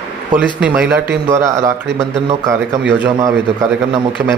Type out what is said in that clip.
પોલીસની મહિલા ટીમ દ્વારા રાખડી બંધનનો કાર્યક્રમ યોજવામાં આવ્યો હતો. કાર્યક્રમના મુખ્ય